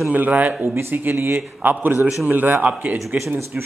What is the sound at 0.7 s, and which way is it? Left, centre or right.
A man's voice, right.